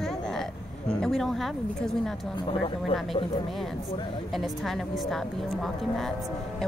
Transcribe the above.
Have that. And we don't have it because we're not doing the work and we're not making demands. And it's time that we stop being walking mats and